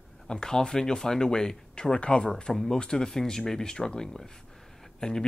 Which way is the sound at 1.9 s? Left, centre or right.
Left.